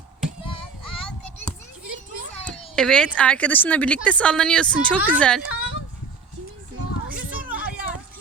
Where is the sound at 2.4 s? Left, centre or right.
Centre.